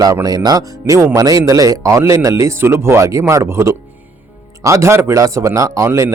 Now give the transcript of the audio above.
ಬದಲಾವಣೆಯನ್ನ ನೀವು ಮನೆಯಿಂದಲೇ ಆನ್ಲೈನ್ನಲ್ಲಿ ಸುಲಭವಾಗಿ ಮಾಡಬಹುದು. ಆಧಾರ್ ವಿಳಾಸವನ್ನ ಆನ್ಲೈನ್.